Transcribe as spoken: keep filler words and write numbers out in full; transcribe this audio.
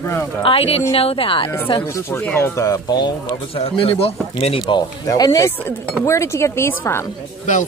I didn't know that. So, Those were called uh, ball. What was that? Mini ball. Mini ball. That and this, where did you get these from?